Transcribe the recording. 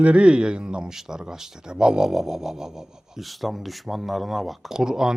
Yayınlamışlar gazetede. Baba baba baba baba. İslam düşmanlarına bak. Kur'an.